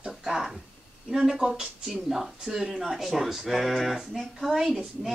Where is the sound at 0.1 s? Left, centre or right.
Centre.